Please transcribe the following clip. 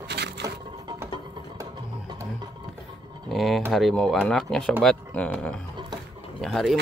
Ini harimau anaknya sobat. Nah, ini harimau.